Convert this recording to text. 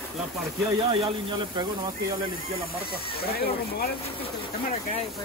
La parqué allá y alguien ya le pegó, nomás que ya le limpié la marca. Espérate, güey. Rumores, que la cámara cae.